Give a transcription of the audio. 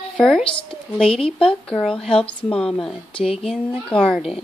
First, Ladybug Girl helps Mama dig in the garden.